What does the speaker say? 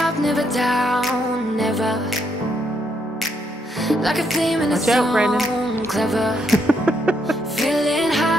Up, never down, never. Like a flame in a Watch out, Brandon. Clever. Feeling high.